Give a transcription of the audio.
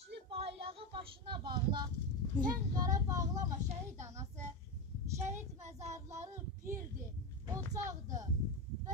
Bayrağı başına bağla. Sən qara bağlama şəhid anası. Şəhid məzarları pirdir, ocaqdır.